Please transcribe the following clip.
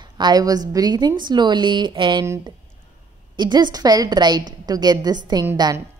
I was breathing slowly and it just felt right to get this thing done.